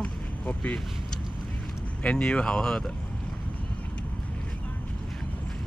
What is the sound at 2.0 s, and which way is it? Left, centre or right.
Speech, left.